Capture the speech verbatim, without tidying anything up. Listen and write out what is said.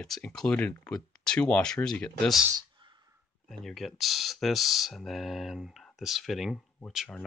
It's included with two washers. You get this, and you get this, and then this fitting, which are